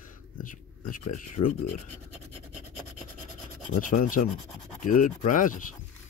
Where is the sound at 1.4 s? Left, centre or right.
Left.